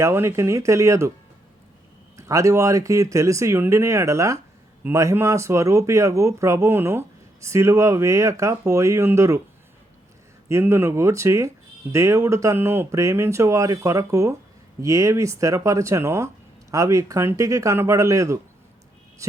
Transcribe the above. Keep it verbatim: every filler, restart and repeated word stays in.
ఎవనికిని తెలియదు. అది వారికి తెలిసియుండిన యెడల మహిమా స్వరూపియగు ప్రభువును సిలువ వేయక పోయియుందురు. ఇందును గూర్చి దేవుడు తన్ను ప్రేమించువారి కొరకు ఏవి స్థిరపరచెనో అవి కంటికి కనబడలేదు.